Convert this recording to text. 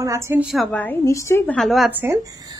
আছেন সবাই? নিশ্চয়ই ভালো আছেন।